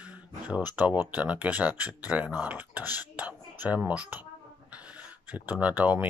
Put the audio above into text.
Se olisi tavoitteena kesäksi treenailla tässä, että semmoista. Sitten on näitä omia.